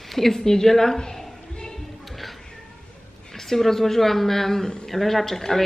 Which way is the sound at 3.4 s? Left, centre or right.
Centre.